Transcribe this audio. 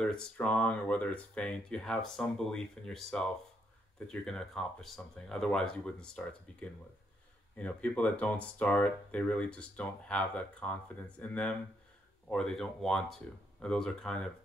Whether it's strong or whether it's faint, you have some belief in yourself that you're going to accomplish something. Otherwise, you wouldn't start to begin with. You know, people that don't start, they really just don't have that confidence in them, or they don't want to. Those are kind of